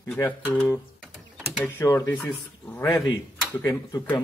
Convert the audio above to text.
You have to make sure this is ready to come.